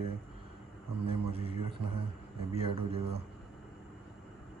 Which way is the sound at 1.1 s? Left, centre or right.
Centre.